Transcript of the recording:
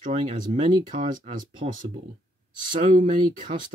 Destroying as many cars as possible. So many custom.